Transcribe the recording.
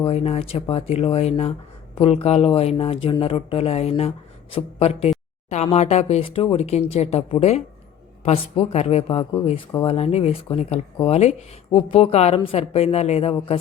అయినా, చపాతీలో అయినా, పుల్కాలో అయినా, జొన్న రొట్టెలో అయినా సూపర్ టేస్ట్. టమాటా పేస్ట్ ఉడికించేటప్పుడే పసుపు, కరివేపాకు వేసుకోవాలండి. వేసుకొని కలుపుకోవాలి. ఉప్పు కారం సరిపోయిందా లేదా ఒక.